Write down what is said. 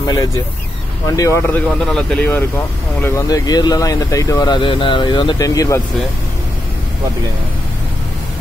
Mileage. வண்டி ஓட்டுறதுக்கு வந்து நல்லா தெளிவாக இருக்கும். உங்களுக்கு வந்து கியர்லலாம் எந்த டைட்டு வராது. இது வந்து 10 கியர் பாக்ஸு பார்த்துக்கோங்க.